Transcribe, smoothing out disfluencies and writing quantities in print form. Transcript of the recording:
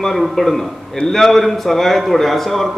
ഉൾപ്പെടുന്ന എല്ലാവരും സഹായത്തോടെ ആശാ.